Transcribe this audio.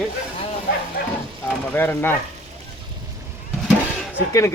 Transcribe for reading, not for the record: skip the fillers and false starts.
ஆமாம், வேற என்ன? சிக்கனுக்கு.